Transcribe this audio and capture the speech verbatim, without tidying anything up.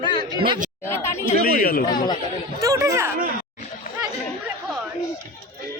চলেই গেল। তুই উঠে যা।